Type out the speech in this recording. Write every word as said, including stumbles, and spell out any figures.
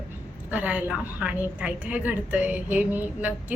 करायला आणि काय काय घडतंय हे मी नक्की.